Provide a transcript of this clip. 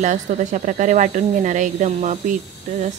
असतो तशा प्रकारे वाटून घेणार आहे, एकदम पीठ.